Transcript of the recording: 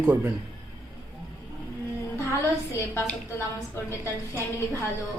করবেন? ভালো ছেলে, পাঁচ ওয়াক্ত নামাজ পড়বে, তার ফ্যামিলি ভালো।